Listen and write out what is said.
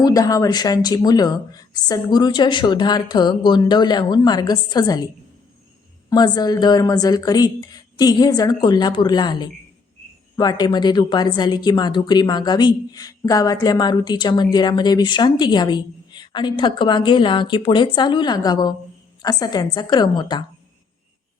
9-10 वर्षांची मुलं सद्गुरूच्या शोधार्थ गोंदवल्याहून मार्गस्थ झाली. मजल दर मजल करीत तिघेजण कोल्हापूरला आले. वाटेमध्ये दुपार झाली की माधुकरी मागावी, गावातल्या मारुतीच्या मंदिरामध्ये विश्रांती घ्यावी आणि थकवा गेला की पुढे चालू लागावं, असा त्यांचा क्रम होता.